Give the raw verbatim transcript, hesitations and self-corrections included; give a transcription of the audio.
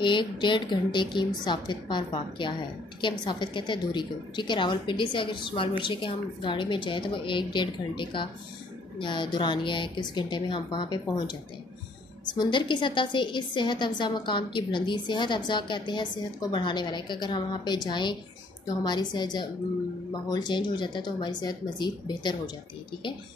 एक डेढ़ घंटे की मुसाफत पर वाक़ है, ठीक है। मुसाफत कहते हैं दूरी को, ठीक है। रावलपिंडी से अगर शुमाल मशरिक़ हम गाड़ी में जाए तो वो एक डेढ़ घंटे का दौरानिया है कि उस घंटे में हम वहाँ पे पहुँच जाते हैं। समुंदर की सतह से इस सेहत अफ़ज़ा मकाम की बुलंदी, सेहत अफ़ज़ा कहते हैं सेहत को बढ़ाने वाला है कि अगर हम वहाँ पे जाएँ तो हमारी सेहत, माहौल चेंज हो जाता है तो हमारी सेहत मज़ीद बेहतर हो जाती है, ठीक है।